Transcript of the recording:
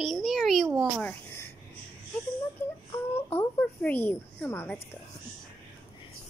There you are. I've been looking all over for you. Come on, let's go.